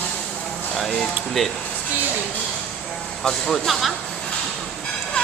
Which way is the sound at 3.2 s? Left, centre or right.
Centre.